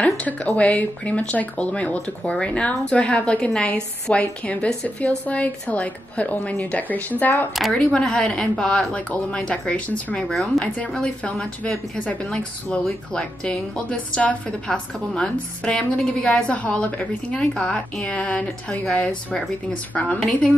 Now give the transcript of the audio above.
I took away pretty much like all of my old decor right now. So I have like a nice white canvas, it feels like, to like put all my new decorations out. I already went ahead and bought like all of my decorations for my room. I didn't really film much of it because I've been like slowly collecting all this stuff for the past couple months. But I am gonna give you guys a haul of everything I got and tell you guys where everything is from. Anything